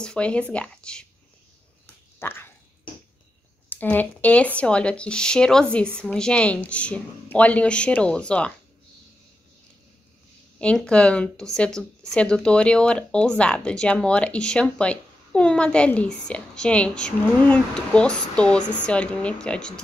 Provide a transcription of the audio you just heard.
Foi resgate. Tá. Esse óleo aqui, cheirosíssimo, gente. Olhinho cheiroso, ó. Encanto, sedutora e ousada, de amora e champanhe. Uma delícia. Gente, muito gostoso esse olhinho aqui, ó, de